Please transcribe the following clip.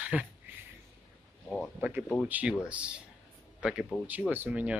Вот, так и получилось. Так и получилось у меня.